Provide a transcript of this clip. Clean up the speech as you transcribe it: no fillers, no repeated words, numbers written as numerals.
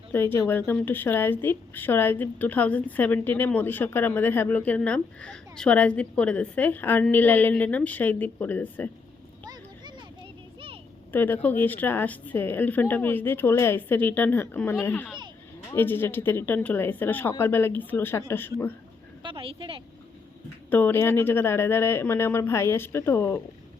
তো এই যে welcome to Swarajdeep. Swarajdeep 2017-এ Modi সরকার আমাদের হ্যাভলকের নাম স্বরাজদ্বীপ করে দিয়েছে, আর নীল আইল্যান্ডের নাম শহীদদ্বীপ করে দিয়েছে। তো এই দেখো গেস্টরা আসছে, এলিফ্যান্টা বিচ দিয়ে চলে আসছে রিটার্ন, মানে এই যে জেটিতে রিটার্ন চলে আসছে। এরা সকালবেলা গেছিলো 7টার সময়। তো রেহান এই জায়গা দাঁড়ায় দাঁড়ায়, মানে আমার ভাই আসবে তো।